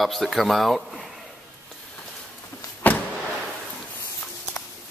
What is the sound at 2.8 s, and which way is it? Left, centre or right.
Power windows, left.